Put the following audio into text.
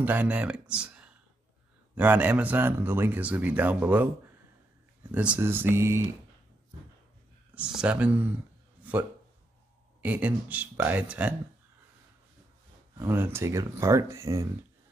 Dynamicx. They're on Amazon, and the link is going to be down below. This is the 7 foot 8 inch by 10. I'm going to take it apart and